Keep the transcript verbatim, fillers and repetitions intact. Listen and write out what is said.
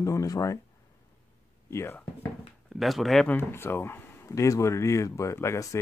Doing this right? Yeah. That's what happened. So it is what it is. But like I said,